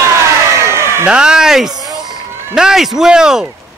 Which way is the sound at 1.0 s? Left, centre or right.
Centre.